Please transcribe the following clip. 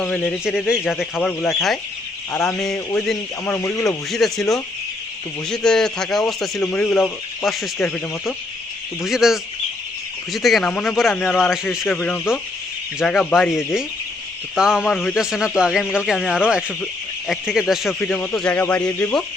লেড়ে চেড়ে দিই যাতে খাবারগুলো খায়। আর আমি ওই দিন আমার মুরগিগুলো ভুসিতে ছিল, তো ভুসিতে থাকা অবস্থা ছিল মুরগিগুলো 500 স্কোয়ার ফিটের মতো। তো ভুসি থেকে নামানোর পরে আমি আরও 250 স্কোয়ার ফিটের মতো জায়গা বাড়িয়ে দিই। তো তাও আমার হইতেছে না। তো আগামীকালকে আমি আরও 1 থেকে 150 ফিটের মতো জায়গা বাড়িয়ে দিব।